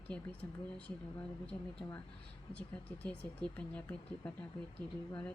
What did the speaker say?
Abhisambujjhitvā abhisametvā ācikkhati deseti paññapeti paṭṭhapeti vivarati.